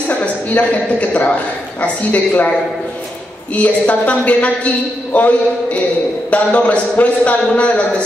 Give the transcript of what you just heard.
Se respira gente que trabaja, así de claro. Y está también aquí hoy dando respuesta a alguna de las